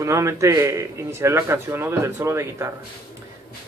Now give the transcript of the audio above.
Nuevamente iniciaré la canción, ¿no? Desde el solo de guitarra.